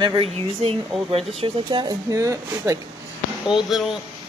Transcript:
Remember using old registers like that, and here is like old little